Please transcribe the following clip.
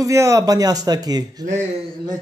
Lluvia bañaste aquí? Le.